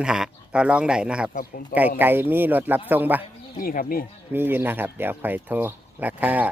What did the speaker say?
หาต่อรองได้นะครับ ครับผม ไก่ไก่มีรถรับส่งปะ มีครับมี มีอยู่นะครับ เดี๋ยวค่อยโทรราคา